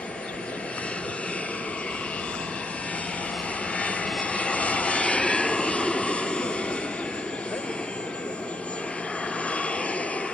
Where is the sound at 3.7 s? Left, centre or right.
Left.